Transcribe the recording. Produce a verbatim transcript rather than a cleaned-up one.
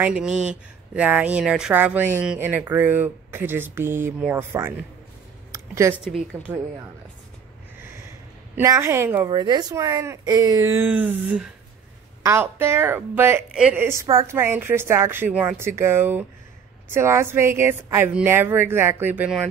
Me that, you know, traveling in a group could just be more fun. Just to be completely honest. Now, Hangover. This one is out there, but it, it sparked my interest to actually want to go to Las Vegas. I've never exactly been one.